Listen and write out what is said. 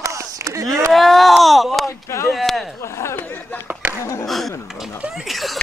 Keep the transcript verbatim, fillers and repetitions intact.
Yeah! Fuck yeah!